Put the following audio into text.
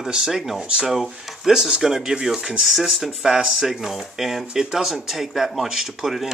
The signal. So this is going to give you a consistent fast signal, and it doesn't take that much to put it in.